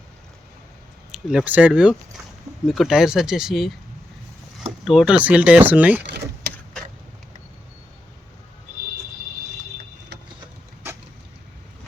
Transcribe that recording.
Left side view. మీకు tyres వచ్చేసి total seal tyres ఉన్నాయి.